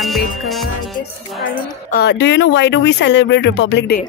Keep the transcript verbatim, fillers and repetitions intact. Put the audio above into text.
Ambedkar, I guess. I don't know. Uh, do you know why do we celebrate Republic Day?